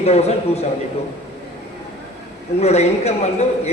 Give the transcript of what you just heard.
272. உங்களோட இன்கம் வந்து.